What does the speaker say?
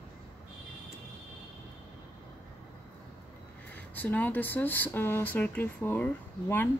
So now this is a circle for 1.